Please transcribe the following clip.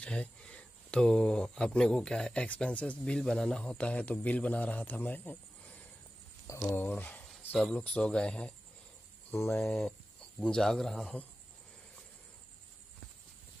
है। तो अपने को क्या है, एक्सपेंसेस बिल बनाना होता है, तो बिल बना रहा था मैं और सब लोग सो गए हैं, मैं जाग रहा हूँ।